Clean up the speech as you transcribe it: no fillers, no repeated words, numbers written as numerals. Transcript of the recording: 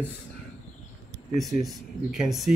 This is, you can see.